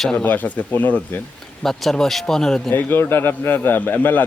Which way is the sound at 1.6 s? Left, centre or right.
Centre.